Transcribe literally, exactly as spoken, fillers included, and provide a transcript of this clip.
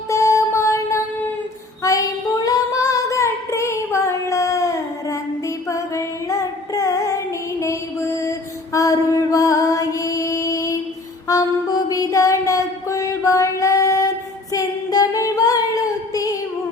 மனம் ஐம்புலமகற்றி வளர் அந்தி பகல் அற்ற நினைவு அருள்வாயே. அம்புவிதனக்குள் வளர் செந்தமிழ் வழுத்தி.